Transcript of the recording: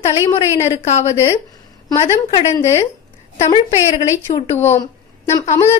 தலைமுறையினருக்காவது மதம் கடந்து தமிழ் பெயர்களை சூட்டுவோம். நம் அமுத.